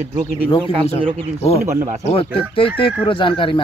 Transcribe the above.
रोकिदिन्छ, काम पनि रोकिदिन्छ पनि भन्नुभएको छ। हो, त्यही कुरो जानकारीमा।